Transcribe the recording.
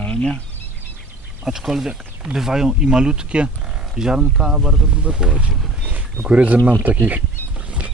Aczkolwiek bywają i malutkie ziarnka, a bardzo grube połocie. Kukurydzę mam w takich.